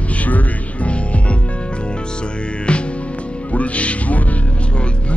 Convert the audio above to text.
J. Big Mob, know what I'm saying? But it's strange how you